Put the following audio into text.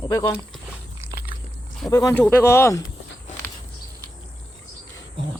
500원. 500원 줘, 500원.